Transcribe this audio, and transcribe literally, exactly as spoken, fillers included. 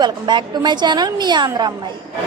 Welcome back to my channel మీ ఆంధ్ర అమ్మాయి.